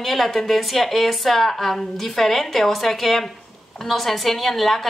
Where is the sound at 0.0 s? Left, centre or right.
Centre.